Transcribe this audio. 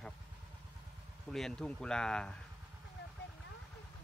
ครับ ทุเรียนทุ่งกุลา